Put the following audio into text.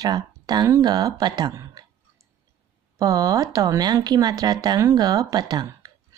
तंग पतंग। प त में अंक की मात्रा तंग पतंग।